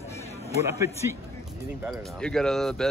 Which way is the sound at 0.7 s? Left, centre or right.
Centre.